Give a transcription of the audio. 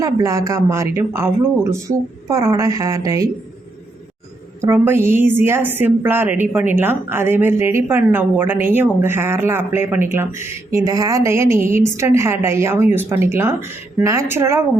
பிளாக்காக மாறிடும். அவ்வளோ ஒரு சூப்பரான ஹேர் டை. ரொம்ப ஈஸியாக சிம்பிளாக ரெடி பண்ணிடலாம். அதேமாரி ரெடி பண்ண உடனேயே உங்கள் ஹேரில் அப்ளை பண்ணிக்கலாம். இந்த ஹேர் டையை நீங்கள் இன்ஸ்டன்ட் ஹேர் டையாகவும் யூஸ் பண்ணிக்கலாம். நேச்சுரலாக உங்கள்